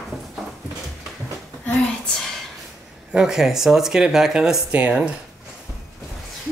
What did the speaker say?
All right. Okay, so let's get it back on the stand.